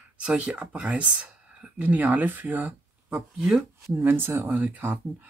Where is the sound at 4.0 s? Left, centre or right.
Right.